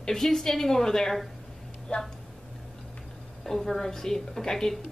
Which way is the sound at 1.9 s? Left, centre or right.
Left.